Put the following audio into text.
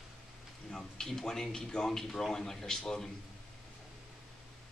You know, keep winning, keep going, keep rolling, like our slogan.